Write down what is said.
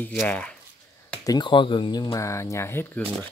Gà. Tính kho gừng nhưng mà nhà hết gừng rồi.